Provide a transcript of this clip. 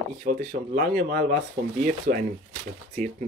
Ich wollte schon lange mal was von dir zu einem reduzierten